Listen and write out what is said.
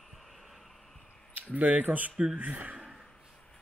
Lagos by.